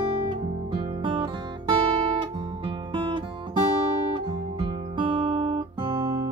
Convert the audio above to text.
(no speech)